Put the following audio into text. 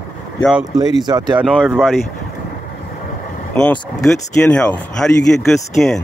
Y'all ladies out there, I know everybody wants good skin health. How do you get good skin?